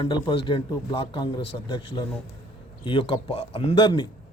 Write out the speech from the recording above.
మండల president, black Congress అధ్యక్షులను, ఈ యొక్క అందరినీ.